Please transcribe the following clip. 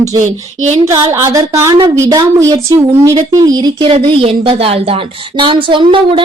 என்றால் அதற்கான விடாமுயற்சி உன்னிடத்தில் இருக்கிறது என்பதால் தான். நான் சொன்னவுடன்.